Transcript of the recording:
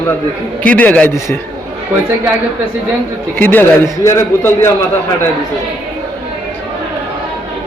আমরা দেখি। কি দিয়ে গায়ে দিছে? কইছে কি আগে প্রেসিডেন্ট। কি দিয়ে গায়ে দিছে? বিয়ারে বোতল দিয়া মাথা ফাটাই দিছে।